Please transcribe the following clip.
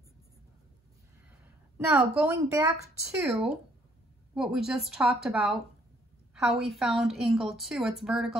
Now, going back to what we just talked about, how we found angle 2, it's vertical.